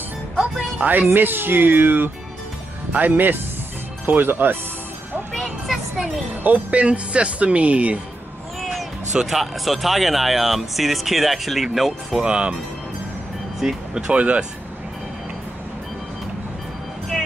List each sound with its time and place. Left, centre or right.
0.7 s speech: right
5.3 s music: centre
6.4 s speech: right
9.3 s speech: centre
12.3 s speech: centre
13.6 s speech: centre
14.0 s speech: right
17.1 s music: centre